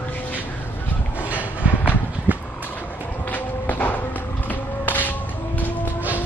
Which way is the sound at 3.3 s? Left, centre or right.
Left.